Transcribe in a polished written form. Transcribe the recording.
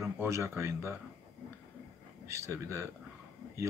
Ocak ayında işte bir de.